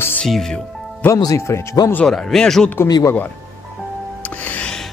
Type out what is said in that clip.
Possível. Vamos em frente, vamos orar. Venha junto comigo agora.